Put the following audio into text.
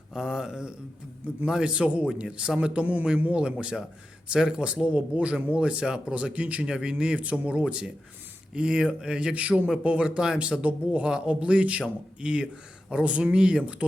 Навіть сьогодні. Саме тому ми й молимося. Церква Слово Боже молиться про закінчення війни в цьому році. І якщо ми повертаємося до Бога обличчям і розуміємо, хто